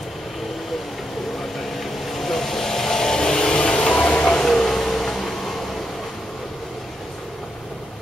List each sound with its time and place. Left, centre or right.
1.8 s vehicle: centre
4.0 s a sound: left
4.3 s vehicle: centre